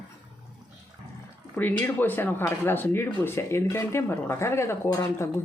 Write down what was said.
ఇప్పుడు ఈ నీళ్ళు పోసాను, ఒక అర గ్లాసు నీళ్ళు పోసా. ఎందుకంటే మరి ఉడకాలి కదా కూర అంతా.